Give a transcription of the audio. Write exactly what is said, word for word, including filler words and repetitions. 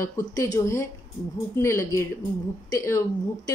कुत्ते जो है भूकने लगे, भूकते भूकते।